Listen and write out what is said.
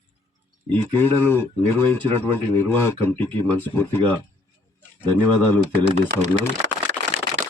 ఈ క్రీడలు నిర్వహించినటువంటి నిర్వాహక కమిటీకి మనస్ఫూర్తిగా ధన్యవాదాలు తెలియజేస్తా ఉన్నాను.